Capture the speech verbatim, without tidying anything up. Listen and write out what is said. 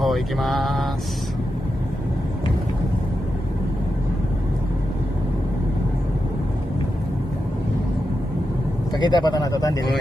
方行きます。Kakita pa ta nato tan dili.